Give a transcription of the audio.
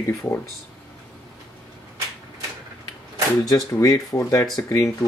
Defaults. We'll just wait for that screen to